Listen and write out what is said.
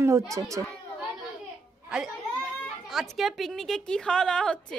হচ্ছে। আজকে পিকনিকে কি খাওয়া দাওয়া হচ্ছে?